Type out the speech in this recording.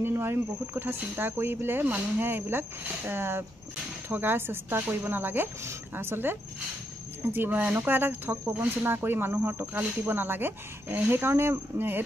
নোৱাৰিম, বহুত কথা চিন্তা কৰি পেলাই মানুহে এইবিলাক ঠগাৰ চেষ্টা কৰিব নালাগে। আচলতে যি এনেকুৱা এটা ঠগ প্ৰবঞ্চনা কৰি মানুহৰ টকা লুটিব নালাগে। সেইকাৰণে।